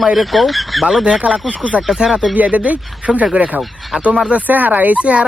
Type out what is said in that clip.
মাইরে কও ভালো দেহ কালা কুচকুচ একটা চেহারাতে বিয়ে দিয়ে দেই, সংসার করে খাও। আর তোমার যে চেহারা, এই চেহারা।